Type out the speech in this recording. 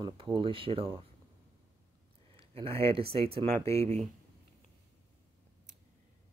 To pull this shit off. And I had to say to my baby,